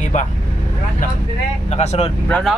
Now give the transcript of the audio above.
Iba. Nakasunod. Brown out.